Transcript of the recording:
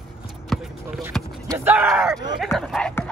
Yes, sir!